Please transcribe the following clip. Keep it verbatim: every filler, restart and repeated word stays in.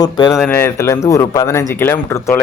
பேருந்து நிலையத்திலேருந்து ஒரு பதினஞ்சு கிலோமீட்டர் தொலை.